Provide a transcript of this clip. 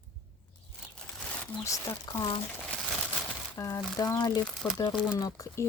Ось така. Далі в подарунок і